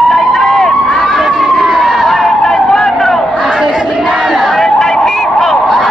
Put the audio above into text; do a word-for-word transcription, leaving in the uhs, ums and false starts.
Asesinada. cuarenta y cuatro. Asesinada. cuarenta y cinco.